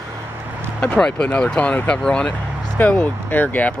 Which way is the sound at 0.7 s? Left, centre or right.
Centre.